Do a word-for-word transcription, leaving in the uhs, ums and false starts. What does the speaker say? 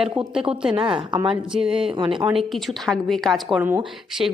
করতে করতে না আমার যে মানে অনেক কিছু থাকবে কাজকর্ম সে।